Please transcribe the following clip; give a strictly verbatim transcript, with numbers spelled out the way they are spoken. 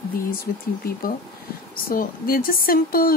these with you people. So they're just simple.